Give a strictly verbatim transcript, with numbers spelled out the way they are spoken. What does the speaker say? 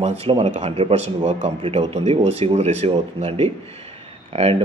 మంత్స్లో మనకు hundred percent work complete అవుతుంది. ఓసీ కూడా రిసీవ్ అవుతుందండి. అండ్.